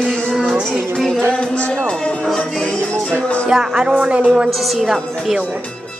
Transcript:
Yeah, I don't want anyone to see that feel.